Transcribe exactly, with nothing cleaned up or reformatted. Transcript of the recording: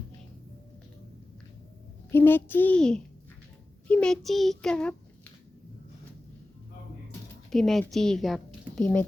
พี่แมจี้ พี่แมจี้ครับ พี่แมจี้ครับ พี่แม